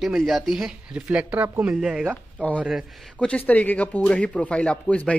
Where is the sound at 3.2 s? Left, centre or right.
Centre.